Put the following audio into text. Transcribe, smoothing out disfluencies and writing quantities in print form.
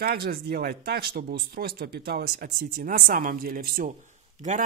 Как же сделать так, чтобы устройство питалось от сети? На самом деле все гораздо.